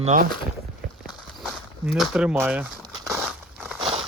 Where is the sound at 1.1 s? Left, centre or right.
Centre.